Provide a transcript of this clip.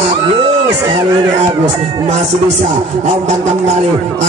Agus kali ini Agus masih bisa umpan kembali.